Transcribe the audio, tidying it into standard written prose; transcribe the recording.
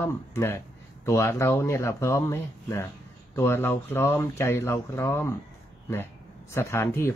มนะ ตั๋วเราเนี่ยละพร้อมไหมนะ ตั๋วเราพร้อม ใจ๋เราพร้อมนะ สถานที่